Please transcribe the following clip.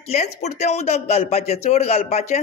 इतलेंच पुरतें उदक घालपाचें, चड घालपाचें.